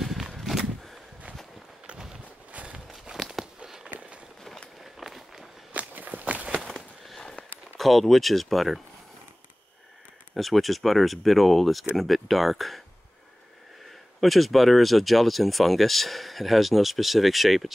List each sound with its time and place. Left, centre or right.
0.0 s a sound: centre
2.5 s walk: right
2.9 s walk: centre
3.6 s walk: centre
4.9 s walk: centre
5.7 s walk: right
7.7 s speech: centre
10.3 s speech: centre
13.8 s speech: centre